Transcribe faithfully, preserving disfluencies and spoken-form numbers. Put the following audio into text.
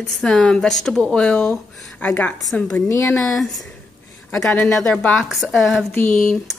Some vegetable oil. I got some bananas. I got another box of the